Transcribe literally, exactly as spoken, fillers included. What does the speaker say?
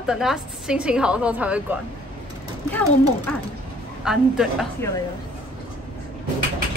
等他心情好的时候才会管。你看我猛按，按对啊，有了有了。